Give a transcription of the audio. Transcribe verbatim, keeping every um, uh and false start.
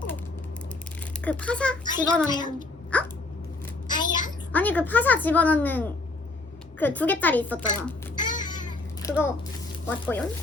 그 파샤 집어넣는, 어? 아이랑? 아니, 그 파샤 집어넣는 그 두 개짜리 있었잖아. 그거 왔고요.